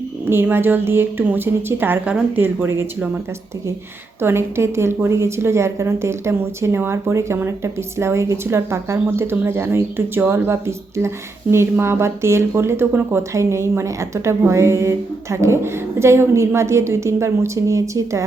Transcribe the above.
নিরমা জল দিয়ে একটু মুছে নিচ্ছি, তার কারণ তেল পড়ে গেছিলো আমার কাছ থেকে। তো অনেকটাই তেল পড়ে গেছিলো, যার কারণ তেলটা মুছে নেওয়ার পরে কেমন একটা পিছলা হয়ে গেছিলো। আর পাকার মধ্যে তোমরা জানো একটু জল বা পিছলা নিরমা বা তেল পড়লে তো কোনো কথাই নেই, মানে এতটা ভয় থাকে। তো যাই হোক, নিরমা দিয়ে 2-3 বার মুছে নিয়েছি। তা।